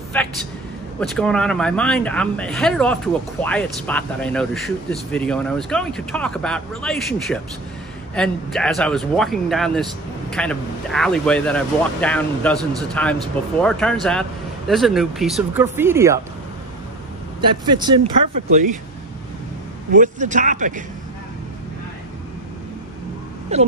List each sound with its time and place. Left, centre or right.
0.1 s speech: centre
17.4 s speech: centre
19.9 s speech: right
23.5 s speech: right